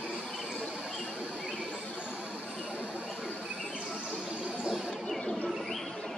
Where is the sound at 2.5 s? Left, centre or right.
Right.